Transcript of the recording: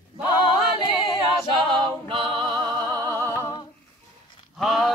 Balea jauna.